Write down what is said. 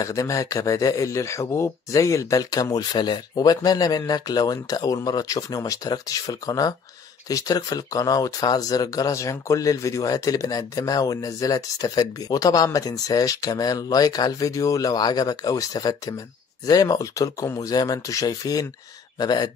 بنستخدمها كبدائل للحبوب زي البلكم والفلاري. وبتمنى منك لو انت أول مرة تشوفني وما اشتركتش في القناة تشترك في القناة وتفعل زر الجرس عشان كل الفيديوهات اللي بنقدمها وننزلها تستفاد بيها. وطبعا ما تنساش كمان لايك على الفيديو لو عجبك أو استفدت منه. زي ما قلت لكم وزي ما أنتم شايفين ما بقى.